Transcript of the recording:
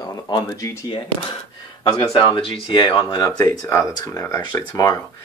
On the GTA. I was going to say on the GTA Online update that's coming out actually tomorrow.